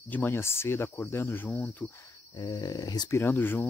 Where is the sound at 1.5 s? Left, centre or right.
Centre.